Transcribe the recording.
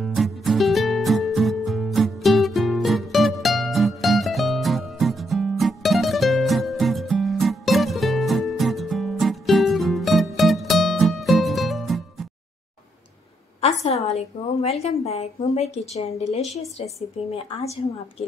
अस्सलाम वालेकुम, welcome back Mumbai kitchen delicious recipe में आज हम आपके।